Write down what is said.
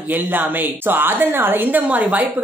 எல்லாமே. சோ அதனால இந்த மாதிரி வாய்ப்பு.